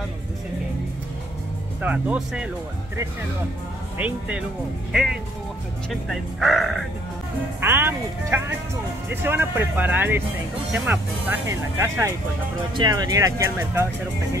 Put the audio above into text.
Nos dice que estaba 12, luego 13, luego 20, luego 80. Ah, muchachos, ese van a preparar ¿cómo se llama? Potaje en la casa. Y pues aproveché a venir aquí al mercado a hacer un pequeño.